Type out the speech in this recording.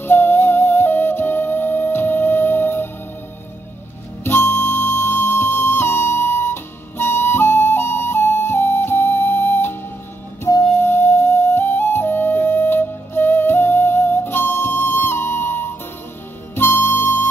(no speech)